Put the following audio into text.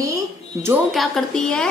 जो क्या करती है?